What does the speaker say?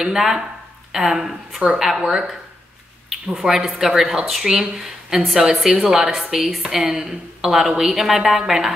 That for at work before I discovered HealthStream, and so it saves a lot of space and a lot of weight in my bag by not